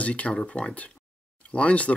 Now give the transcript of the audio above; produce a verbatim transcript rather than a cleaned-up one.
Counterpoint. Lines that